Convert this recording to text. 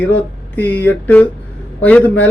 28 வயது மேலே.